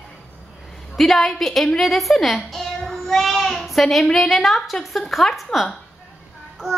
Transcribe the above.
Dilay bir Emre desene. Emre. Sen Emre ile ne yapacaksın? Kart mı?